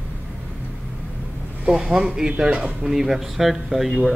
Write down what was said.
तो हम इधर अपनी वेबसाइट का URL।